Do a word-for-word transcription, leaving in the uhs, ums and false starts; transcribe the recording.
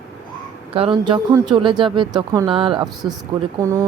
কারণ যখন চলে যাবে তখন আর আফসোস করে কোনো।